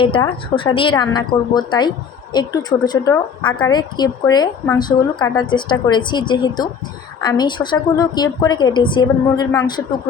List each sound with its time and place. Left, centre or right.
0.0 s a woman's voice: left